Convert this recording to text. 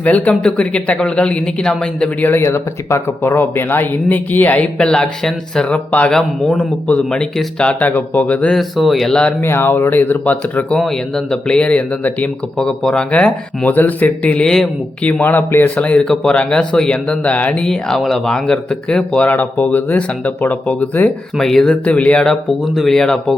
Welcome to cricket தகவல்கள். இன்னைக்கு நம்ம இந்த வீடியோவில் எதை பற்றி பார்க்க போகிறோம் அப்படின்னா, இன்னைக்கு ஐபிஎல் ஆக்ஷன் சிறப்பாக 3:30 மணிக்கு ஸ்டார்ட் ஆக போகுது. ஸோ எல்லாருமே ஆவலோட எதிர்பார்த்துட்டு இருக்கோம், எந்தெந்த பிளேயர் எந்தெந்த டீமுக்கு போக போகிறாங்க. முதல் செட்டிலே முக்கியமான பிளேயர்ஸ் எல்லாம் இருக்க போகிறாங்க. ஸோ எந்தெந்த அணி அவங்கள வாங்குறதுக்கு போராட போகுது, சண்டை போட போகுது, சும்மா எதிர்த்து விளையாட புகுந்து விளையாட போகுது.